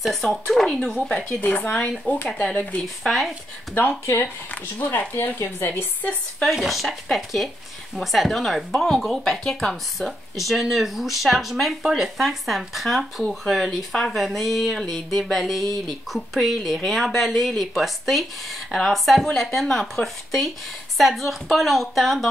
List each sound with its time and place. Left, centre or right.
0.0 s speech: centre
1.7 s a woman's voice: centre
2.8 s speech: centre
4.0 s speech: left
4.7 s a woman's voice: left
5.1 s speech: left
5.7 s a woman's voice: left
6.5 s speech: centre